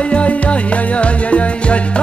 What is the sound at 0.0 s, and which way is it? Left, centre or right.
Music, left.